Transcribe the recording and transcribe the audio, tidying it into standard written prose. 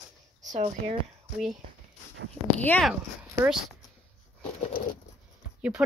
So here we go. First, you put